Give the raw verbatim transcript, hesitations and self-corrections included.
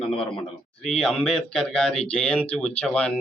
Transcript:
నందవరం మండలం. శ్రీ అంబేద్కర్ గారి జయంతి ఉత్సవాన్ని.